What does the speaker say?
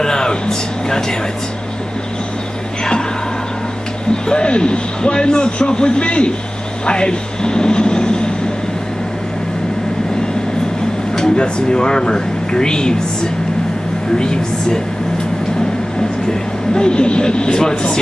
It out. God damn it. Yeah. Friend, why not shop with me? We got some new armor. Greaves. Greaves. Okay. Just wanted to see.